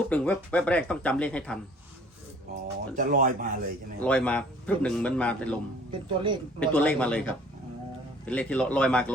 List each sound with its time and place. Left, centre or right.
0.0 s a man's voice: centre
2.9 s speech: right
4.0 s a man's voice: centre
5.9 s speech: centre
6.7 s a man's voice: centre
8.3 s a man's voice: centre